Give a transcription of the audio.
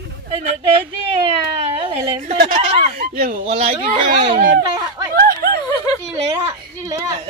Nó đê đi à, lấy lên tay. Nhưng mà lại cái cái. Lên tay hả? Đi lấy ra, đi lấy ra.